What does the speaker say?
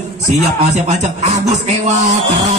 Siap, siap ancang Agus Ewa keras.